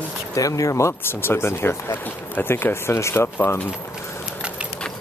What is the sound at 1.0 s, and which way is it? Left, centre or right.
Speech, left.